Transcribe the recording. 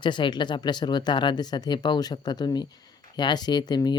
साईडलाच आपल्या सर्व तारा दिसतात, हे पाहू शकता तुम्ही. हे असे येते मी.